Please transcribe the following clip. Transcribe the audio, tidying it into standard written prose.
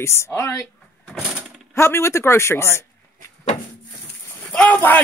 All right. Help me with the groceries. All right. Oh my